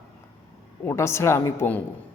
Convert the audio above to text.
ওটা ছাড়া আমি পঙ্গু।